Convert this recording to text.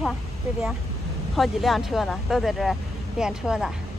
看这边好几辆车呢，都在这练车呢。